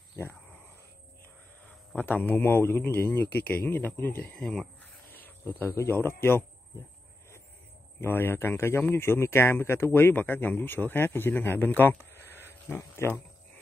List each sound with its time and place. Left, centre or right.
0.1 s speech: left
2.0 s speech: left; by 4.6 s centre
5.1 s cricket: left
5.7 s speech: left
8.0 s speech: left
12.0 s a sound: left